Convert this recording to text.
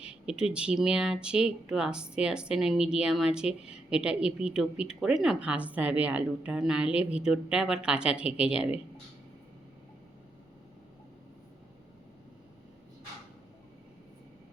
একটু ঝিমে আছে, একটু আস্তে আস্তে না মিডিয়াম আছে, এটা এপিট ওপিট করে না ভাজতে হবে আলুটা, নাহলে ভিতরটা আবার কাঁচা থেকে যাবে।